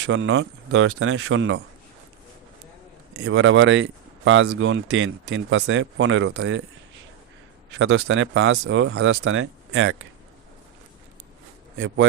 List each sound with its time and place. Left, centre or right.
0.0 s speech: right
3.2 s speech: right
7.7 s speech: right